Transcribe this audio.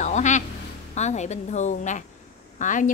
Lộ ha. Hoa thị bình thường nè. Đó, nhưng.